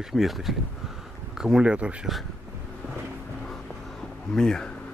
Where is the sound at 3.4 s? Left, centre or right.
Centre.